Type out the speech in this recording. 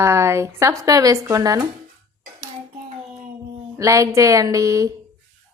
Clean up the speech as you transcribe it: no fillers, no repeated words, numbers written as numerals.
Bye. Subscribe చేసుకోండి, like చేయండి.